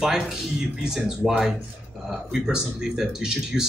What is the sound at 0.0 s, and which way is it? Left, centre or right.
Speech, centre.